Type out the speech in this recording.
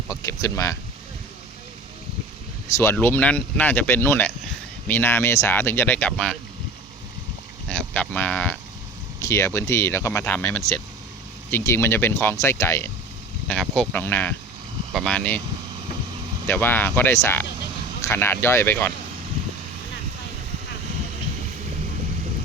พอเก็บขึ้นมา ส่วนหลุมนั้นน่าจะเป็นนู่นแหละ มีนาเมษาถึงจะได้กลับมานะครับกลับมาเคลียร์พื้นที่แล้วก็มาทำให้มันเสร็จ จริง ๆ มันจะเป็นคลองไส้ไก่นะครับ โคกหนองนาประมาณนี้ แต่ว่าก็ได้สระขนาดย่อยไปก่อน